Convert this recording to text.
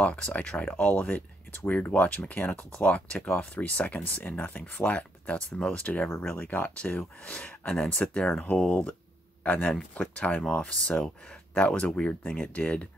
I tried all of it. It's weird to watch a mechanical clock tick off 3 seconds and nothing flat, but that's the most it ever really got to. And then sit there and hold and then click time off. So that was a weird thing it did.